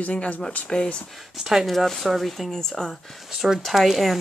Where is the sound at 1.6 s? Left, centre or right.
Centre.